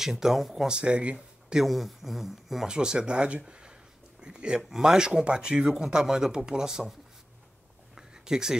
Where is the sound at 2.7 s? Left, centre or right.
Centre.